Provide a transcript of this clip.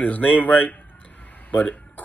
His name right, but